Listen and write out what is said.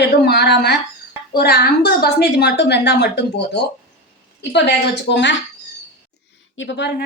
எதுவும் மாறாமல் ஒரு 50% மட்டும் வெந்தால் மட்டும் போதும். இப்போ வேக வச்சுக்கோங்க. இப்போ பாருங்க.